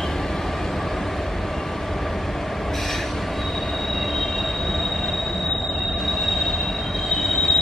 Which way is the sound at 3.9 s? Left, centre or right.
Centre.